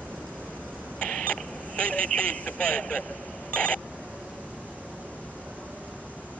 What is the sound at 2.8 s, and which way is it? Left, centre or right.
Speech, left.